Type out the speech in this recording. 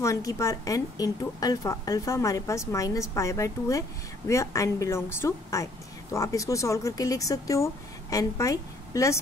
1 की power n into alpha, alpha हमारे पास minus pi by 2 है, where n belongs to I। तो आप इसको सॉल्व करके लिख सकते हो n pi plus।